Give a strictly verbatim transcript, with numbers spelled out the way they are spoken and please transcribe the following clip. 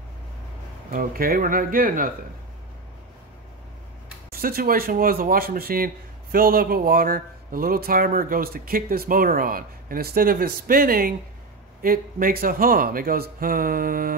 Okay, we're not getting nothing. Situation was the washing machine filled up with water. The little timer goes to kick this motor on, and instead of it spinning, it makes a hum. It goes hum.